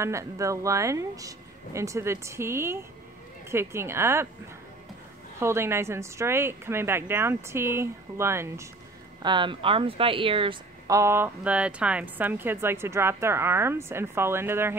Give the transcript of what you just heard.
On the lunge into the T, kicking up, holding nice and straight, coming back down, T, lunge. Arms by ears all the time. Some kids like to drop their arms and fall into their